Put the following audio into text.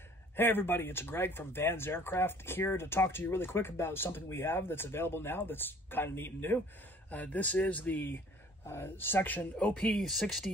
Hey everybody, it's Greg from Van's Aircraft here to talk to you really quick about something we have that's available now that's kind of neat and new. This is the section OP60